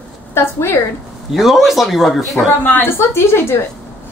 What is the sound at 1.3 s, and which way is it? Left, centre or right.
A woman's voice, centre.